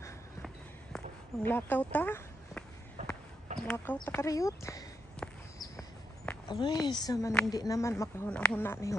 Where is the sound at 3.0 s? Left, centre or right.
Right.